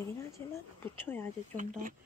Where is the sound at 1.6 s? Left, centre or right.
Centre.